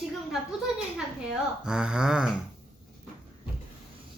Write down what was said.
지금 다 부서진 상태예요. 아하.